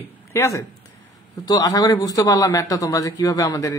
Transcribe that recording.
ঠিক আছে? তো আশা করি বুঝতে পারলাম ম্যাথটা তোমরা, যে কিভাবে আমাদের।